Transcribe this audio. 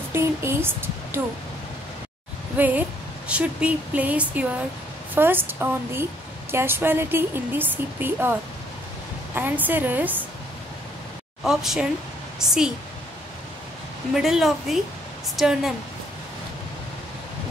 15 is 2. Where should be place your first on the casualty in the CPR? Answer is option C, middle of the sternum.